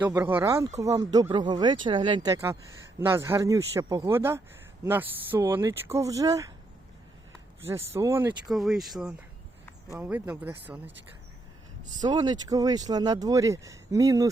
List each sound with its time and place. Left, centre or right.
0.0 s speech: centre
7.9 s speech: centre
11.9 s speech: centre